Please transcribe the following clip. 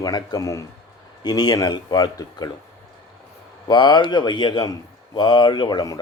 வணக்கமும் இனிய நல் வாழ்த்துக்களும். வாழ்க வையகம், வாழ்க வளமுடன்.